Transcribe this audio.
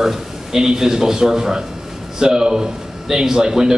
any physical storefront. So things like window